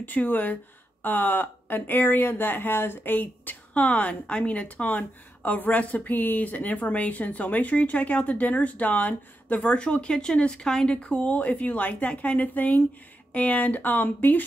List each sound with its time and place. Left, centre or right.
0.0 s speech: left; by 11.0 s centre
11.0 s a woman's voice: left